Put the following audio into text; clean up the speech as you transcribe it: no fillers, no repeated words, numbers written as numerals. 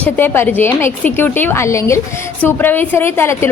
പരിചയം, എക്സിക്യൂട്ടീവ് അല്ലെങ്കിൽ സൂപ്പർവൈസറി തലത്തിലുള്ള.